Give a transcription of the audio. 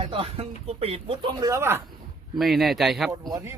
ตอนสปีดมุดท้องเรือป่ะ ไม่แน่ใจครับ กดหัวที่